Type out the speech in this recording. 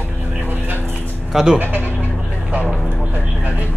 Cadu.